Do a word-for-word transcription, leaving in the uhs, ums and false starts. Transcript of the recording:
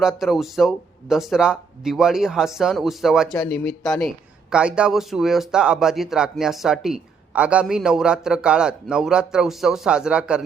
नवरात्र उत्सव, दसरा, दिवाळी हा सण उत्सवाच्या निमित्ताने कायदा व सुव्यवस्था अबाधित राखण्यासाठी आगामी नवरात्र काळात नवरात्र उत्सव साजरा करण्यात.